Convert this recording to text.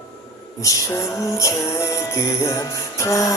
ฉันเคยเกือบพลาด